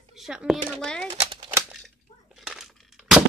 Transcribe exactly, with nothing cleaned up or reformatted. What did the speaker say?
Shot me in the leg.